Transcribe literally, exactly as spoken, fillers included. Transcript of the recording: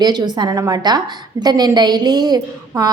చూసాను అనమాట. అంటే నేను డైలీ.